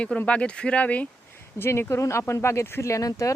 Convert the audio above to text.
करून बागेत फिरावे, जेणेकरून आपण बागेत फिरल्यानंतर.